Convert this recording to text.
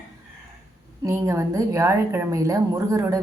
நீங்கள் வந்து வியாழக்கிழமையில் முருகரோட.